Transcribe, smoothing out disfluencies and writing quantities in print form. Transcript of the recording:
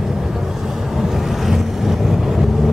(no speech)